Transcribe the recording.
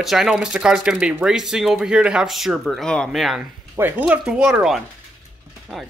Which I know Mr. Carter's going to be racing over here to have sherbet. Oh, man. Wait, who left the water on? Oh,